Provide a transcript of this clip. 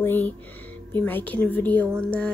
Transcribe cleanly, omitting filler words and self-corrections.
Be making a video on that.